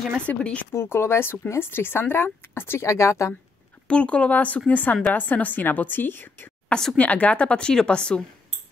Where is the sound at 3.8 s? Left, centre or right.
Centre.